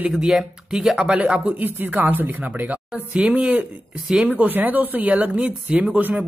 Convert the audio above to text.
लिख दिया है, ठीक है। अब पहले आपको इस चीज का आंसर लिखना पड़ेगा। सेम ही क्वेश्चन है दोस्तों, ये अलग नहीं, सेम ही क्वेश्चन में।